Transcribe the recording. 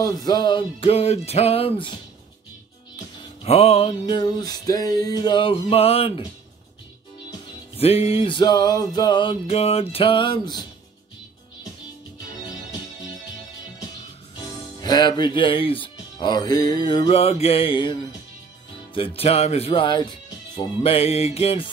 The good times, a new state of mind. These are the good times. Happy days are here again. The time is right for making